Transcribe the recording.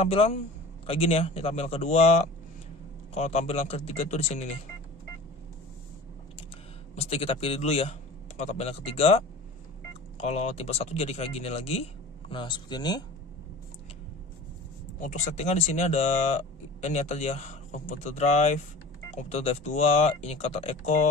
Tampilan kayak gini ya, ini tampilan kedua. Kalau tampilan ketiga tuh di sini nih. Mesti kita pilih dulu ya. Kalau tampilan ketiga, kalau tipe 1 jadi kayak gini lagi. Nah, seperti ini. Untuk settingan di sini ada ini ya tadi ya, computer drive, computer drive 2, indicator eco.